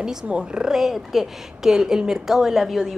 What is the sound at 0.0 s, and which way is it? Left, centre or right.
A woman's voice, centre.